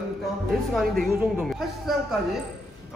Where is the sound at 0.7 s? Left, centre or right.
Centre.